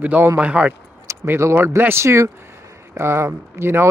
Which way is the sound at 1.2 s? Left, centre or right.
Right.